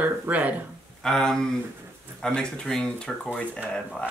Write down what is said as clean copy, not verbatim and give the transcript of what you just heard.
Red. A mix between turquoise and black.